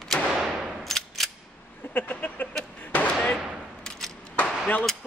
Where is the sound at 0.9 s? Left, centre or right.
Centre.